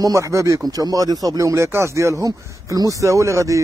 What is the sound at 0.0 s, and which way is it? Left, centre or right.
Speech, right.